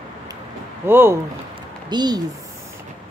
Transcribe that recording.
Oh, these.